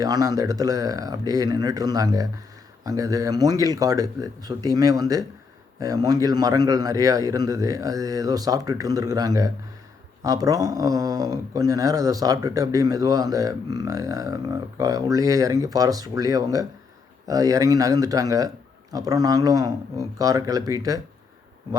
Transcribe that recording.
யானை அந்த இடத்துல அப்படியே நின்றுட்டு இருந்தாங்க. அங்கே அது மூங்கில் காடு, சுற்றியுமே வந்து மூங்கில் மரங்கள் நிறையா இருந்தது. அது ஏதோ சாப்பிட்டுட்டு இருந்துருக்குறாங்க. அப்புறம் கொஞ்ச நேரம் அதை சாப்பிட்டுட்டு அப்படியே மெதுவாக அந்த உள்ளேயே இறங்கி ஃபாரஸ்ட்டுக்குள்ளேயே அவங்க இறங்கி நகர்ந்துட்டாங்க. அப்புறம் நாங்களும் காரை கிளப்பிட்டு.